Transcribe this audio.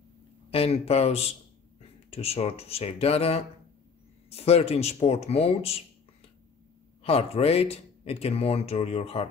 And pause to sort save data. 13 sport modes, heart rate, it can monitor your heart